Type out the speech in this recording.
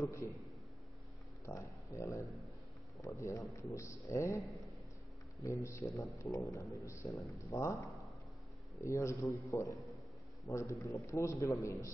Dvostruki taj ln od 1 plus e minus 1 polovina minus ln 2 i još drugi korijen. Može biti bilo plus, bilo minus.